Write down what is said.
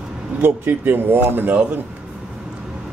We're gonna keep them warm in the oven.